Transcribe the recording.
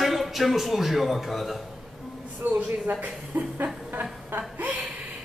Čemu služi ova kada? Služi za...